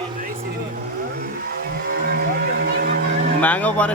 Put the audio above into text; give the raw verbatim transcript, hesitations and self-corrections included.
Mango forest.